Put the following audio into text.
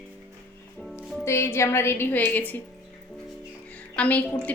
তো এই যে আমরা রেডি হয়ে গেছি। আমি এই কুর্তি।